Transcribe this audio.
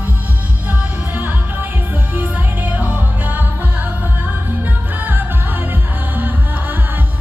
จนจากไกลสุดที่ใสในโลกาฟ้าฟ้านภาบาดาล